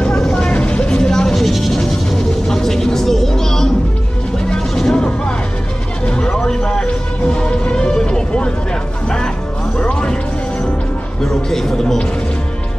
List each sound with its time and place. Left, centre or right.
0.1 s vehicle: centre
0.4 s vehicle: left
1.3 s music: centre
6.0 s vehicle: left
6.3 s a sound: centre
6.9 s music: left
9.8 s music: left
11.2 s a sound: centre